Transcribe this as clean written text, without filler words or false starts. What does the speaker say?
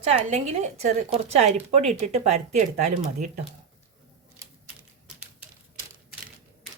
അല്ലെങ്കിൽ കുറച്ച് അരിപ്പൊടി ഇട്ടിട്ട് പരത്തിയെടുത്താലും മതി കേട്ടോ.